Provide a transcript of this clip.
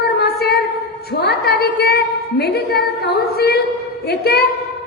মাসের 6 তারিখে medical council একে।